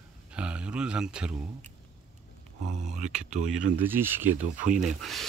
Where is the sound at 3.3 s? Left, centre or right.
Right.